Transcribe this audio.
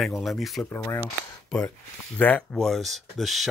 Ain't gonna let me flip it around, but that was the